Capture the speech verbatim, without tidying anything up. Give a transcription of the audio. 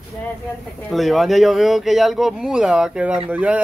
Ya se siente que La Ivania yo veo que ya algo muda va quedando. Ya.